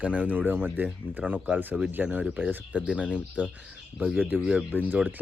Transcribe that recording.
एका नवीन व्हिडिओमध्ये. मित्रांनो, काल 26 जानेवारी प्रजासत्ताक दिनानिमित्त भव्य दिव्य बिनजोड.